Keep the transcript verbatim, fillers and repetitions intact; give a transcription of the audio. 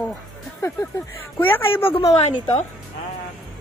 Kuya, kayo ba gumawa nito? Ah,